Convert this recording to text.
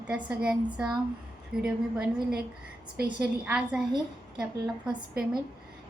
त्या सगळ्यांचा व्हिडिओ मी बनवेल एक स्पेशली. आज आहे की आपल्याला फर्स्ट पेमेंट.